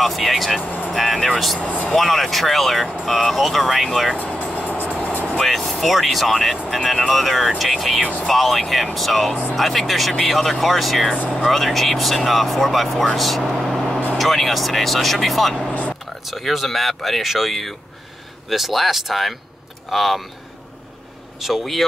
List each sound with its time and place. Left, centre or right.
0.0 s speech: centre
0.6 s speech: left
0.9 s speech: centre
1.6 s speech: left
2.0 s speech: centre
4.2 s music: left
5.4 s speech: centre
8.0 s speech: left
8.3 s speech: centre
13.6 s vehicle: centre
14.1 s speech: centre
21.4 s speech: centre